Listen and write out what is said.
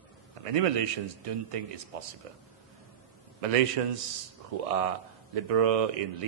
Many Malaysians don't think it's possible. Malaysians who are liberal in